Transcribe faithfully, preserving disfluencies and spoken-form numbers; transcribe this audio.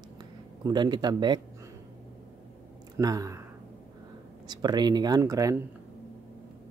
Kemudian kita back. Nah, seperti ini kan, keren.